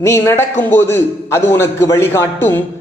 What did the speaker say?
நீ நடக்கும்போது அது உனக்கு வழிகாட்டும்.